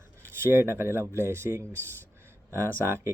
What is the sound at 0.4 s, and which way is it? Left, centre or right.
Speech, right.